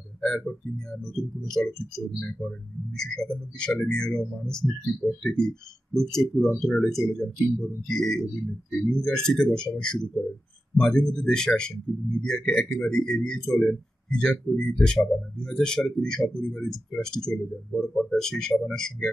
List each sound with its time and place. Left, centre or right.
0.2 s speech: centre
2.1 s speech: centre
4.6 s speech: left
5.2 s speech: centre